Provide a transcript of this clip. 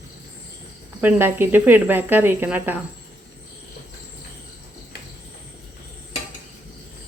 അപ്പോൾ ഉണ്ടാക്കിയിട്ട് ഫീഡ്ബാക്ക് അറിയിക്കണം കേട്ടോ.